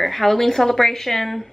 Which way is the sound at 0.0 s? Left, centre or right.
Centre.